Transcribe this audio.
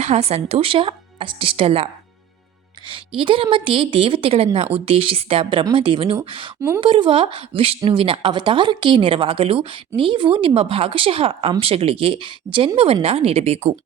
ಸಂತೋಷ ಅಷ್ಟಿಷ್ಟಲ್ಲ. ಇದರ ಮಧ್ಯೆ ದೇವತೆಗಳನ್ನು ಉದ್ದೇಶಿಸಿದ ಬ್ರಹ್ಮದೇವನು, ಮುಂಬರುವ ವಿಷ್ಣುವಿನ ಅವತಾರಕ್ಕೆ ನೆರವಾಗಲು ನೀವು ನಿಮ್ಮ ಭಾಗಶಃ ಅಂಶಗಳಿಗೆ ಜನ್ಮವನ್ನು ನೀಡಬೇಕು.